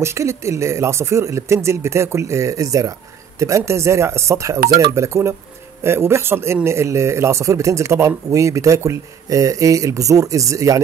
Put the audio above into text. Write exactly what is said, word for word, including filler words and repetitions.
مشكلة العصافير اللي بتنزل بتاكل الزرع، تبقى انت زارع السطح أو زارع البلكونه، وبيحصل ان العصافير بتنزل طبعا وبتاكل إيه البذور يعني.